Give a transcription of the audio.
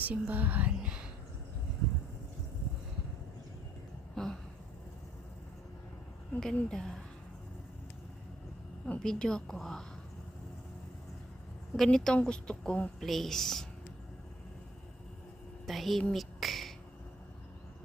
Simbahan. Oh. Ang ganda. Mag-video ako. Ganito ang gusto kong place. Tahimik.